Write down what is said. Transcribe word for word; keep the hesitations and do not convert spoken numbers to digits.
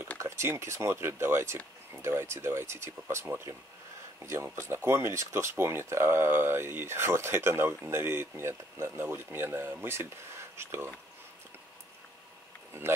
Картинки смотрят, давайте, давайте, давайте, типа посмотрим, где мы познакомились, кто вспомнит. А и вот это навеет меня, наводит меня на мысль, что на